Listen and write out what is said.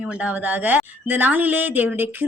உண்டாவதாக. இந்த நாளிலே தேவனுடைய.